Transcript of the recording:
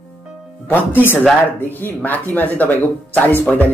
32,000 देखि माथिमा चाहिँ तपाईँको 40-45।